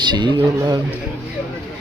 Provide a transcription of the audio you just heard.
Sio lang.